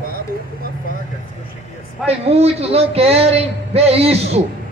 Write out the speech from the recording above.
Mas muitos não querem ver isso.